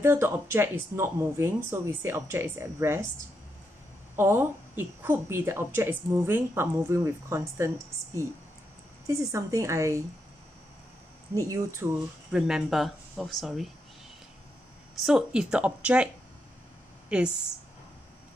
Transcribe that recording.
Either the object is not moving, so we say object is at rest, or it could be the object is moving but moving with constant speed. This is something I need you to remember. Oh, sorry. So if the object is